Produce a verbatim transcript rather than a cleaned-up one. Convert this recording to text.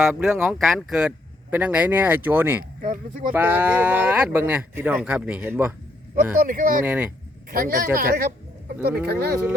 เรื่องของการเกิดเป็นจังไดเนี่ยไอ้โจนี่ ก็รู้สึกว่า ปาดเบิ่งเนี่ยพี่น้องครับนี่เห็นบ่ ต้นต้นนี่คือว่า เบิ่งแน่นี่ แข็งแรงมากเลยครับต้นนี่แข็งแรงสุด